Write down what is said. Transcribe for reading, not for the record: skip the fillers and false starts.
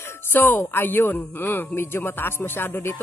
So, ayun, medyo mataas masyado dito.